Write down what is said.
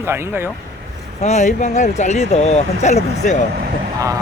거 아닌가요? 아, 일반 가위로 잘리도 한 잘라보세요. 아.